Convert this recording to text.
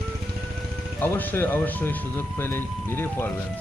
অবশ্যই অবশ্যই সুযোগ পেলেই বেরিয়ে পড়বেন।